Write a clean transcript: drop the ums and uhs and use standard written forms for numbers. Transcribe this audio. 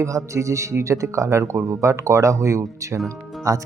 ভাবছি যে সিঁড়িটাতে কালার করব, বাট করা হয়ে উঠছে না। আজ।